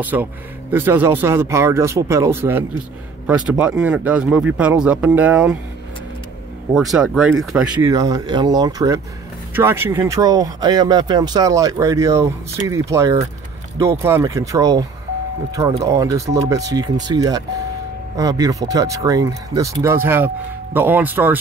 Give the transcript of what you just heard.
Also, this does also have the power adjustable pedals, so that just press the button and it does move your pedals up and down. Works out great, especially on a long trip. Traction control, AM, FM, satellite radio, CD player, dual climate control. I'll turn it on just a little bit so you can see that beautiful touch screen. This one does have the OnStar.